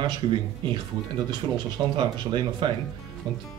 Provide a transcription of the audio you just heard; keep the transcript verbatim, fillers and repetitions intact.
Waarschuwing ingevoerd. En dat is voor ons als handhavers alleen maar fijn, want